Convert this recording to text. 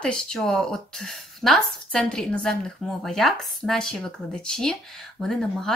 Що от в нас в Центрі іноземних мов Аякс наші викладачі, вони намагаються.